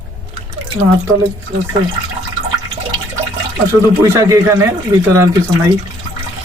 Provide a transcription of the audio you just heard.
না, তলে কিছু আছে? আর শুধু পুঁইশাক এখানে, ভিতরে আর কিছু নাই।